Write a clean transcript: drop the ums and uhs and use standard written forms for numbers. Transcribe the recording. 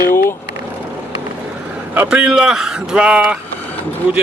Tyłu. Aprilia 2.